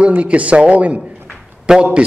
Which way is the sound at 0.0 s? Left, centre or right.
Right.